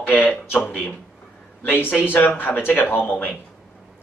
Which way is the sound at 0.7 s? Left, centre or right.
Left.